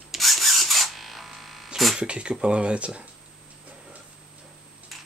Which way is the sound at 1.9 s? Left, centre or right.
Right.